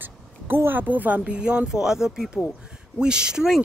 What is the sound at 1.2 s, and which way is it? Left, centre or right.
Speech, centre.